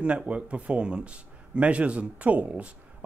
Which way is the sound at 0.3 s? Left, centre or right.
Right.